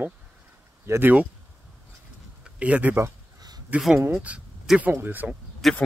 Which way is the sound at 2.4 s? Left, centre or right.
Centre.